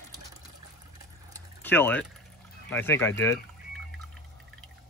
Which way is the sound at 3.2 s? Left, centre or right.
Centre.